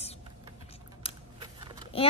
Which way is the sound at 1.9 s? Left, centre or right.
Centre.